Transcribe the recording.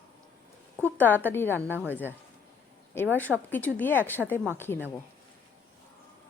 খুব তাড়াতাড়ি রান্না হয়ে যায়। এবার সব কিছু দিয়ে একসাথে মাখিয়ে নেব।